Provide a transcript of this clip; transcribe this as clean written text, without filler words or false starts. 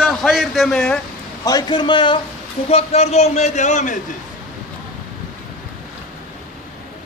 Hayır demeye, haykırmaya, sokaklarda olmaya devam edeceğiz.